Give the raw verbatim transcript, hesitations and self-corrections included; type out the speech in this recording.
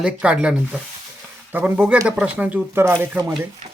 आलेख काढल्यानंतर. तर आपण बघूया त्या प्रश्नांची उत्तर आलेखामध्ये.